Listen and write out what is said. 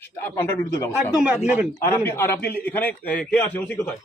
আপনার বিরুদ্ধে ব্যবস্থা হবে। একদম নেবেন। আর আপনি এখানে কে আছে? ওসি কোথায়?